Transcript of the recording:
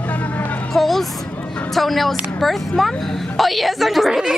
Cole's toenails birth mom. Oh yes, I'm just kidding.